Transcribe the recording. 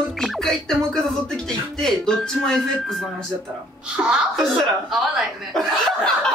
一回行ってもう一回誘ってきて行って、どっちも FX の話だったら。は？そしたら合わないね。